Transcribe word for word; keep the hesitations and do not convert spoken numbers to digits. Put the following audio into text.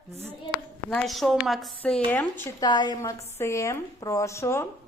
Знайшов Максим, читає Максим. Прошу.